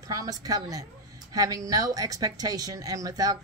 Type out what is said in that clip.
Promised covenant, having no expectation and without